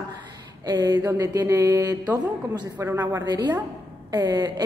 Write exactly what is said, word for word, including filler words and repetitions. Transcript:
eh, donde tiene todo, como si fuera una guardería. Eh,